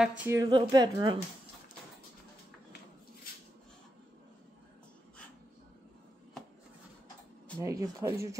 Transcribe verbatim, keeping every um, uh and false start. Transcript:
Back to your little bedroom. Now you can play with your